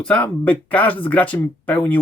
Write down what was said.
By każdy z graczy pełnił